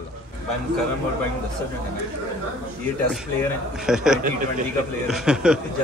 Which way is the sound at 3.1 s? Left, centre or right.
Centre.